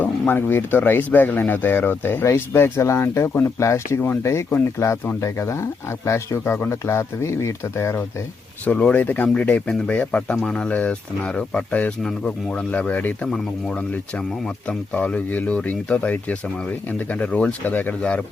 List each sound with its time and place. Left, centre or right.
0.0 s speech: left
8.6 s speech: centre
13.2 s speech: centre